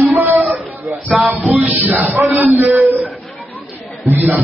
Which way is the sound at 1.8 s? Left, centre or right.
Right.